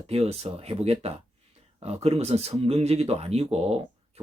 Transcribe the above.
되어서 해보겠다. 그런 것은 성경적이도 아니고.